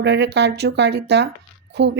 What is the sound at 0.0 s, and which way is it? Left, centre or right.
Speech, right.